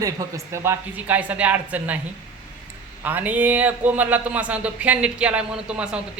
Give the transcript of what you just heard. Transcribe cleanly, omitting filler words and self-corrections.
फक्त, बाकीची काय सध्या अडचण नाही. आणि कोमलला तुम्हाला सांगतो, फॅन नीट केलाय म्हणून तुम्हाला सांगतो.